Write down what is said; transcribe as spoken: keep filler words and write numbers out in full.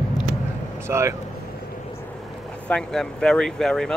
So I thank them very, very much.